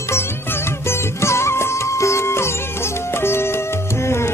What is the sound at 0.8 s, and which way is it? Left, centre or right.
Music, left.